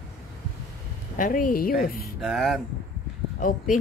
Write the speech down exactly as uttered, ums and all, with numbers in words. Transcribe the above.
Arius. Pendant. O.